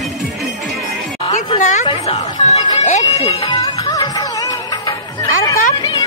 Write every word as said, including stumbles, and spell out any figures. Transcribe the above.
कितना? एक और कप।